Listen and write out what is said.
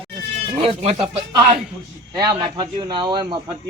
તમારે આ ખુરશી. એ આ મફતિયું ના હોય, મફતિયું.